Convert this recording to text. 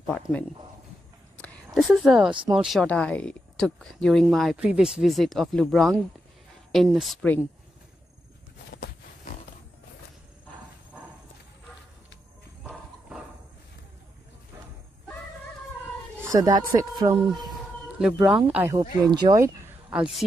Department. This is a small shot I took during my previous visit of Lubrang in the spring. So that's it from Lubrang. I hope you enjoyed. I'll see